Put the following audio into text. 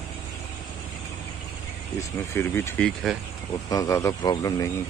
इसमें फिर भी ठीक है, उतना ज़्यादा प्रॉब्लम नहीं।